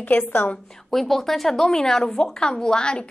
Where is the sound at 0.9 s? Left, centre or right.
Centre.